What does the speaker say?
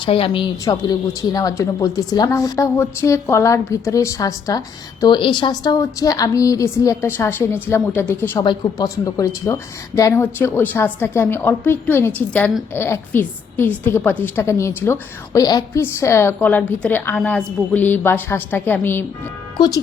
আমি সবগুলো গুছিয়ে নেওয়ার জন্য বলতেছিলাম। না, ওটা হচ্ছে কলার ভিতরের শ্বাসটা। তো এই শ্বাসটা হচ্ছে আমি রিসেন্টলি একটা শ্বাস এনেছিলাম, ওইটা দেখে সবাই খুব পছন্দ করেছিল। দেন হচ্ছে ওই শ্বাসটাকে আমি অল্প একটু এনেছি, দেন এক পিস 30 থেকে 35 টাকা নিয়েছিল। ওই এক পিস কলার ভিতরে আনাজ, বুগুলি বা শ্বাসটাকে আমি কুচি।